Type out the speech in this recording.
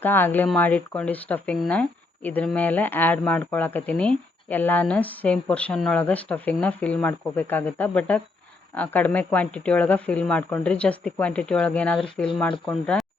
ಆಗಲೇ ಮಾಡಿಟ್ಕೊಂಡು ಸ್ಟಫಿಂಗ್ನ ಇದ್ರ ಮೇಲೆ ಆ್ಯಡ್ ಮಾಡ್ಕೊಳಕತ್ತೀನಿ. ಎಲ್ಲಾನು ಸೇಮ್ ಪೋರ್ಷನ್ ಒಳಗೆ ಸ್ಟಫಿಂಗ್ನ ಫಿಲ್ ಮಾಡ್ಕೋಬೇಕಾಗುತ್ತೆ. ಬಟ್ ಕಡಿಮೆ ಕ್ವಾಂಟಿಟಿ ಒಳಗೆ ಫಿಲ್ ಮಾಡ್ಕೊಂಡ್ರಿ, ಜಾಸ್ತಿ ಕ್ವಾಂಟಿಟಿ ಒಳಗೆ ಏನಾದರೂ ಫಿಲ್ ಮಾಡ್ಕೊಂಡ್ರೆ.